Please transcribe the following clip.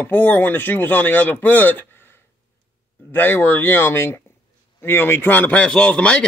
Before, when the shoe was on the other foot, they were, you know what I mean, trying to pass laws to make it.